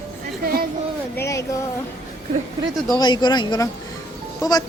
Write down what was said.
아, 그래도 내가 이거. 그래, 그래도 너가 이거랑 이거랑 뽑았.